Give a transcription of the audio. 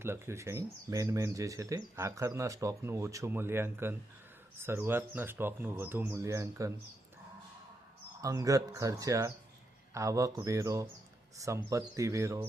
લખ્યું છે અહીં મેન મેન જે છે તે: આખરના સ્ટોકનું ઓછું મૂલ્યાંકન, શરૂઆતના સ્ટોકનું વધુ મૂલ્યાંકન, અંગત ખર્ચા, આવક વેરો, સંપત્તિ વેરો.